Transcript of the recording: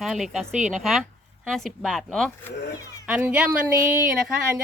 เลกาซี่นะคะ50 บาทเนาะ อัญมณีนะคะอัญ